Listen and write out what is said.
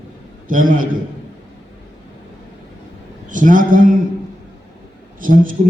તેમજ સનાતન સંસ્કૃતિ.